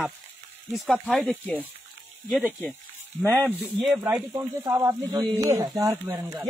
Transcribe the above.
आप इसका थाई देखिए, ये देखिए, मैं ये वैरायटी कौन सी है साहब आपने जो ये है डार्क बैरन।